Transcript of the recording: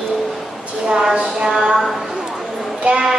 常常毋甘。